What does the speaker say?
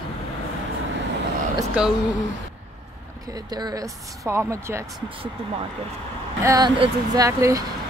Let's go. Okay, there is Farmer Jack's supermarket, and it's exactly